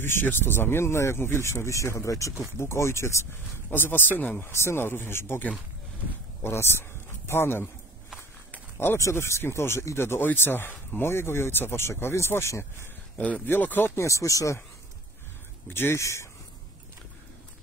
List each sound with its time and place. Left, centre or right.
0.0 s speech: left
3.7 s speech: left
4.4 s speech: left
6.4 s speech: left
9.1 s speech: left
13.5 s speech: left
13.9 s speech: left
15.7 s speech: left
16.0 s speech: left